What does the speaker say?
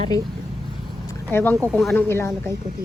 Ewan ko kung anong ilalagay ko dito.